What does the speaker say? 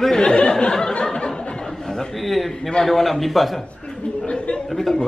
Tapi memang dia orang nak beli bas lah. Tapi tak apa.